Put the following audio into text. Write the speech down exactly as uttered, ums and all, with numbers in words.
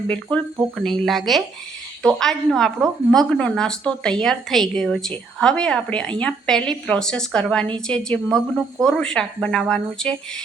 બિલકુલ ભૂખ નહીં લાગે. તો આજનો આપણો મગનો નાસ્તો તૈયાર થઈ ગયો છે. હવે આપણે અહીંયા પહેલી પ્રોસેસ કરવાની છે, જે મગનું કોરું શાક બનાવવાનું છે.